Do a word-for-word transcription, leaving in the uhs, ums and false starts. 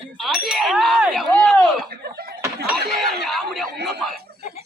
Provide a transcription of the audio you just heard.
அடியே நாமுடியா உள்ள போவேன். அடியே ஆமுடியா உள்ள போவேன்.